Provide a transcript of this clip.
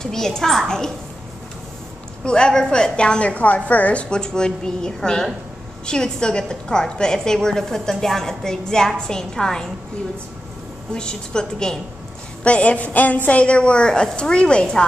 To be a tie, whoever put down their card first, which would be her, Me. She would still get the cards. But if they were to put them down at the exact same time, we should split the game. But if, and say there were a three-way tie,